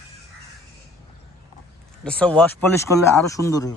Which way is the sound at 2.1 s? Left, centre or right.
Centre.